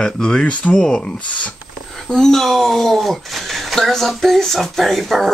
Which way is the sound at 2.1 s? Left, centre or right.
Centre.